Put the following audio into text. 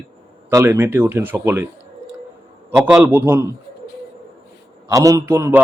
তালে মেতে ওঠেন সকলে। অকাল বোধন, আমন্ত্রণ বা।